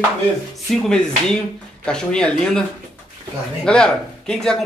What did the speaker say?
5 meses. 5 mesezinho, cachorrinha linda. Galera, quem quiser